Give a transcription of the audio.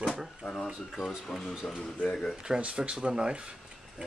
Unanswered correspondence under the dagger. Transfixed with a knife.